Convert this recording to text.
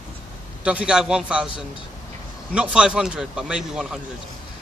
Don't think I have 1,000. Not 500, but maybe 100.